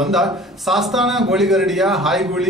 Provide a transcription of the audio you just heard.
ಬಂದ ಸಾಸ್ತಾನ ಗೋಳಿಗರಡಿಯ ಹಾಯ್ಗುಳಿ.